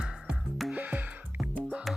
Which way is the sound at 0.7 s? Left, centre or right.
Right.